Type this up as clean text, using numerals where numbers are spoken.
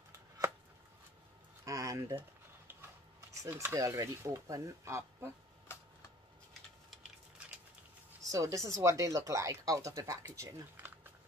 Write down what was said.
And since they already open up, so this is what they look like out of the packaging.